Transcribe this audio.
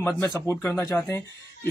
मद में सपोर्ट करना चाहते हैं।